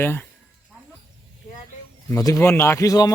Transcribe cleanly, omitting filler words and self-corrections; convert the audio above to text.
મધુભવન નાખ્યું છે આમાં.